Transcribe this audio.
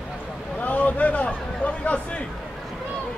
Bravo, Deda, pravi ga si!